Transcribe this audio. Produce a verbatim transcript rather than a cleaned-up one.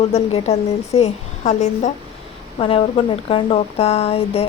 ದೂರದಲ್ಲಿ ಗೇಟಲ್ಲಿ ನಿಲ್ಲಿಸಿ ಅಲ್ಲಿಂದ ಮನೆವರೆಗೂ ನಡ್ಕೊಂಡು ಹೋಗ್ತಾ ಇದ್ದೆ.